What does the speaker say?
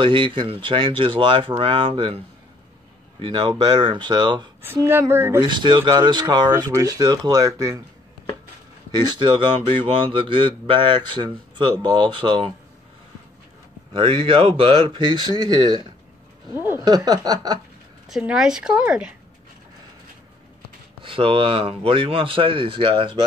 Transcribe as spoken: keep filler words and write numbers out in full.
He can change his life around and, you know, better himself. It's numbered We still got his cards. We still collect him. He's still gonna be one of the good backs in football. So there you go, bud. A P C hit. Ooh. It's a nice card. So, um, what do you wanna say to these guys, bud?